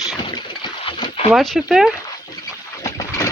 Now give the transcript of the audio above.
Бачите?